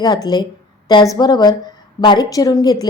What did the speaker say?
घातले. त्याचबरोबर बारीक चिरून घेतले.